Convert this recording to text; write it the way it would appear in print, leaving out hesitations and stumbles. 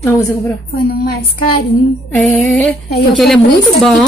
Não, você comprou? Foi no Mais Carinho. É, porque ele é muito bom.